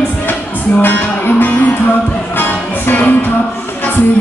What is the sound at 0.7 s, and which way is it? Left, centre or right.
Music, left.